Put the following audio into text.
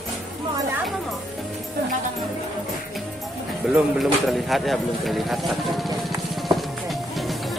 Mau ada apa mau? Belum terlihat ya, belum terlihat satu.